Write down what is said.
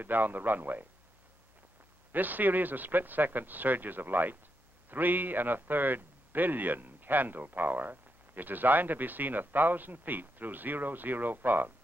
Down the runway. This series of split-second surges of light, 3 1/3 billion candlepower, is designed to be seen 1,000 feet through 00 fog.